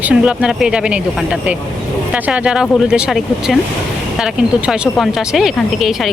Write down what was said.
কালেকশনগুলো আপনারা পেয়ে যাবেন এই দোকানটাতে। তাছাড়া যারা হলুদের শাড়ি খুঁজছেন তারা কিন্তু 650-এ এখান থেকে এই শাড়ি।